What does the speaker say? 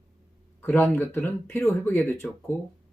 그러한 것들은 피로 회복에도 좋고.